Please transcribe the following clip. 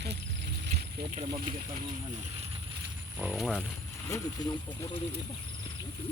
Siyempre, mabigat ang ano. Oo nga, no? Doon, tinumpok ko rin yung iba.